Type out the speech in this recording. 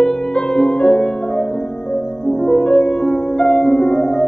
(no speech)